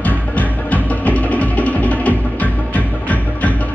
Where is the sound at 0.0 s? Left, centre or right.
Left.